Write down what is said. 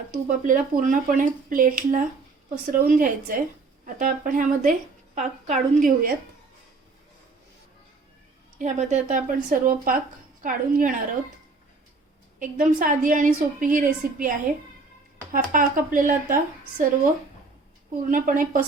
तूप आपल्याला पूर्णपणे प्लेटला पसरवून घ्यायचं आहे. आता आपण ह्यामध्ये पाक काढून घेऊयात. ह्यामध्ये आता आपण सर्व पाक काढून घेणार आहोत. एकदम साधी आणि सोपी ही रेसिपी आहे. हा पाक आपल्याला आता सर्व पूर्णपणे.